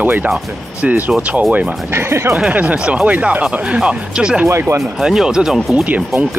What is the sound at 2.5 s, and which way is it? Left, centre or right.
Speech, right.